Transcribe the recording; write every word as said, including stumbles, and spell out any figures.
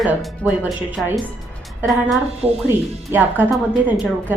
वय वर्षे चाळीस, राहणार पोखरी. या अपघातामध्ये त्यांच्या डोक्याला.